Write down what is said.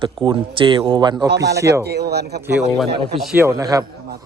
ตระกูล JO1 Official JO1 ครับ JO1 Official นะครับ